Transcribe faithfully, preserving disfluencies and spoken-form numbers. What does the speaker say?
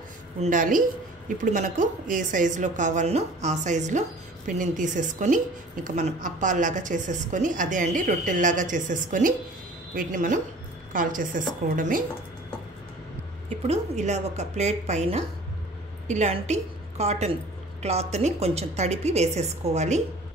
ఉండాలి. ఇప్పుడు మనకు ఏ సైజులో కావాలనో ఆ సైజులో పిండిని తీసేసుకొని ఇంకా మనం అప్పాల్లాగా చేసేసుకొని, అదే అండి రొట్టెల్లాగా చేసేసుకొని వీటిని మనం కాల్ చేసేసుకోవడమే. ఇప్పుడు ఇలా ఒక ప్లేట్ పైన ఇలాంటి కాటన్ క్లాత్ని కొంచెం తడిపి వేసేసుకోవాలి.